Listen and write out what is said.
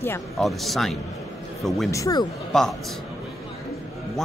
are the same for women. True. But